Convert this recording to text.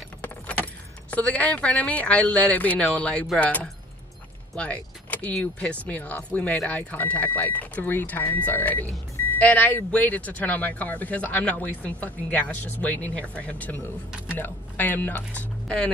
So the guy in front of me, I let it be known, like, bruh, like, you pissed me off. We made eye contact like 3 times already. And I waited to turn on my car because I'm not wasting fucking gas just waiting here for him to move. No, I am not. And